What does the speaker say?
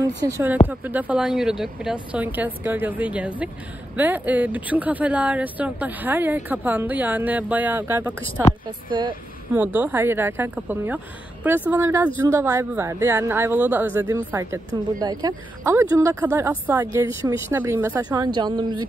Onun için şöyle köprüde falan yürüdük. Biraz son kez Gölyazı'yı gezdik. Ve bütün kafeler, restoranlar, her yer kapandı. Yani bayağı galiba kış tarifesi modu. Her yer erken kapanıyor. Burası bana biraz Cunda vibe'ı verdi. Yani Ayvalık'ı da özlediğimi fark ettim buradayken. Ama Cunda kadar asla gelişmiş, ne bileyim mesela şu an canlı müzik.